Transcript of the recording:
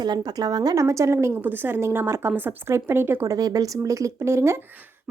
செய்யலான்னு பார்க்கலாம் வாங்க. நம்ம சேனலுக்கு நீங்கள் புதுசாக இருந்தீங்கன்னா மறக்காமல் சப்ஸ்கிரைப் பண்ணிவிட்டு கூடவே பெல் சிம்பிளை கிளிக் பண்ணிடுங்க.